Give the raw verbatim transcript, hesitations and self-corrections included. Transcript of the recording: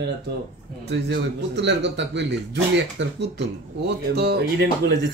তো তুই যে ওই পুতুলের কথা কইলি, জুলি আক্তার পুতুল, ও তো ইডেন কলেজে।